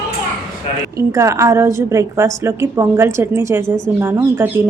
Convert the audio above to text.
ఇంకా ఆ రోజు బ్రేక్ఫాస్ట్లోకి పొంగల్ చట్నీ చేసేస్తున్నాను. ఇంకా తినే.